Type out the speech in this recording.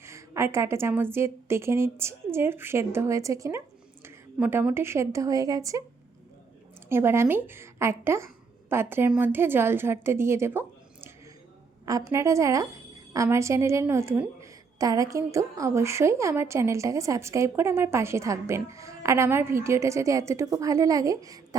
আর কাঁটা চামচ দিয়ে দেখে নিচ্ছি যে সেদ্ধ হয়েছে কিনা। মোটামুটি সেদ্ধ হয়ে গেছে। এবার আমি একটা পাত্রের মধ্যে জল ঝরতে দিয়ে দেব। আপনারা যারা আমার চ্যানেলে নতুন তারা কিন্তু অবশ্যই আমার চ্যানেলটাকে সাবস্ক্রাইব করে আমার পাশে থাকবেন। আর আমার ভিডিওটা যদি এতটুকু ভালো লাগে।